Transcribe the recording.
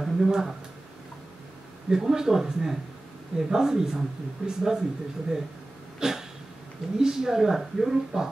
とんでもなかった。で、この人はですね、バズビーさんっていう、クリス・バズビーという人で、ECRI、ヨーロッパ。